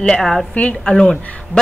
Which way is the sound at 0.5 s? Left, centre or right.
Left.